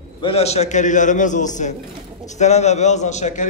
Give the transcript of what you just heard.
Böyle şekerilerimiz olsun. İki tane de beyazdan şekeri.